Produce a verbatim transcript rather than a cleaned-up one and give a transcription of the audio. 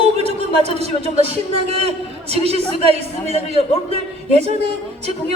호흡을 조금 맞춰주시면 좀 더 신나게 즐기실 수가 있습니다. 그리고 여러분들 예전에 제 공연.